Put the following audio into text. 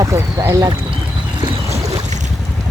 লাগবে।